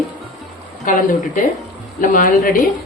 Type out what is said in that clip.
கலந்து விட்டுட்டு நம்ம ஆல்ரெடி